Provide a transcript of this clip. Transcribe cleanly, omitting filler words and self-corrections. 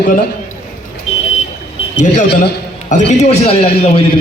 लोकांना घेतला होता ना? आता किती वर्ष झाले लग्नाला वहिनी?